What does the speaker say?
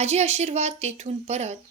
माझे आशीर्वाद तेथून परत.